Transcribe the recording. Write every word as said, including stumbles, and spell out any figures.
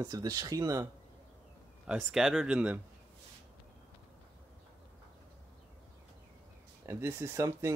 Of the Shechina are scattered in them. And this is something.